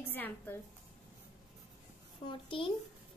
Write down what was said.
Example 14.